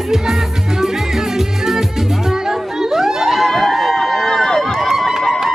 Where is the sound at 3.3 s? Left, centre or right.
Centre.